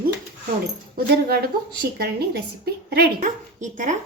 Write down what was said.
ನೋಡಿ, ಉದುರುಗಡುಬು ಶಿಕರಣಿ recipe ready. ಈ ಥರ.